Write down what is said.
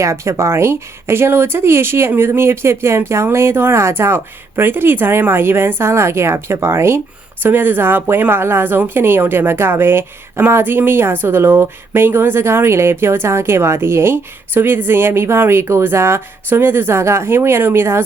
ဖြစ်ပါတယ်။အရင်လိုချက်တည်ရှိတဲ့အမျိုးသမီးအဖြစ်ပြန်ပြောင်းလဲသွားတာကြောင့်ပရိသတ်ကြားထဲမှာရေပန်းစားလာခဲ့တာဖြစ်ပါတယ်။စိုးမြတ်သူဇာပွဲမှာအလားဆုံးဖြစ်နေုံတည်းမကပဲအမကြီးအမိယာဆိုသလိုမိန်ကွန်းစကားတွေလည်းပြောကြားခဲ့ပါသေးတယ်။စိုးပြည့်စင်ရဲ့မိဘတွေကိုစားစိုးမြတ်သူဇာကဟင်းဝရံတို့မိသား